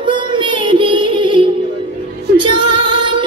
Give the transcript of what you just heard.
मेरी जान।